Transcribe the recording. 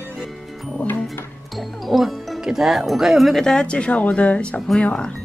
我刚有没有给大家介绍我的小朋友啊？